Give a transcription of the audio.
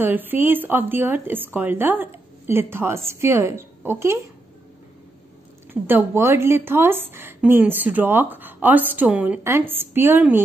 Surface of the earth is called the lithosphere. Okay. The word lithos means rock or stone and sphere